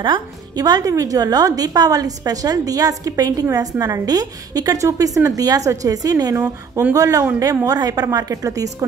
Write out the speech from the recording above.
ఇవాళ వీడియోలో Deepavali special దియాస్కి painting వేస్తున్నానండి. ఇక్కడ చూపిస్తున్న దియాస్ వచ్చేసి నేను ఒంగోలులో ఉండే మోర్ హైపర్ మార్కెట్లో తీసుకున్నాను.